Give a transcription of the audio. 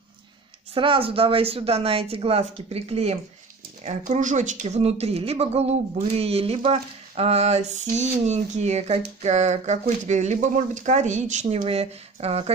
Сразу давай сюда на эти глазки приклеим кружочки внутри, либо голубые, либо синенькие, какой тебе, либо, может быть, коричневые.